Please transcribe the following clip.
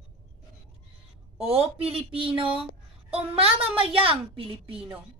O Pilipino, o mamamayang Pilipino.